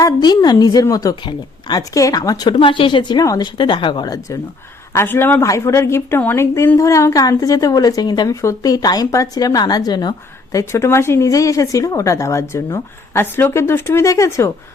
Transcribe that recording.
দিন না নিজের মতো খেলে। আজকে আমার ছোট মাসি এসেছিল আমাদের সাথে দেখা করার জন্য। আসলে আমার ভাইফোঁটার গিফটটা অনেক দিন ধরে আমাকে আনতে যেতে বলেছে, কিন্তু আমি সত্যিই টাইম পাচ্ছিলাম না আনার জন্য। তাই ছোট মাসি নিজেই এসেছিল ওটা দেওয়ার জন্য। আর শ্লোকের দুষ্টুমি দেখেছো?